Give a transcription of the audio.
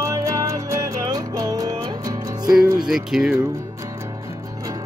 Susie Q.